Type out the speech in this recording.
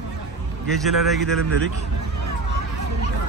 Gecelere gidelim dedik.